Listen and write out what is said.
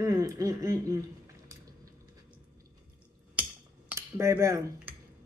Baby.